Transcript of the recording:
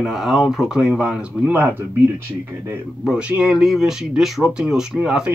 I don't proclaim violence, but you might have to beat a chick at that. Bro, she ain't leaving. She disrupting your stream. I think.